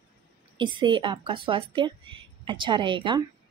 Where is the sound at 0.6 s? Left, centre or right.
Centre.